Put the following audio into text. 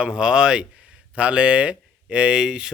হয়, তাহলে এই।